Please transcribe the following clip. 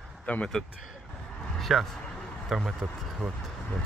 Там этот... Сейчас. Там этот вот.